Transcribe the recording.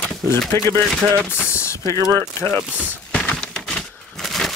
Those are Pick-a-Brick cups, Pick-a-Brick cups.